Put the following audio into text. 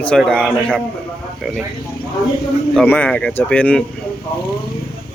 สอยดาวนะครับ ตัวนี้ ต่อมาก็จะเป็น